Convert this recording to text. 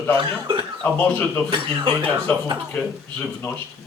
A może do wymienienia za wódkę, żywność.